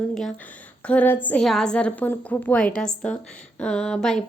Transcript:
घ्या. खरंच हे आजार पण खूप वाईट असतं. बाई.